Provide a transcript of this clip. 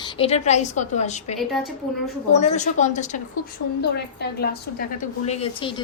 এটার প্রাইস কত আসবে? এটা আছে 1550। 1550 টাকা। খুব সুন্দর একটা গ্লাস স্যুট দেখাতে ভুলে গেছি। এই।